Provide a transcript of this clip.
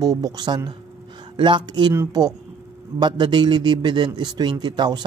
Bubuksan. Lock in po. But the daily dividend is 20,000.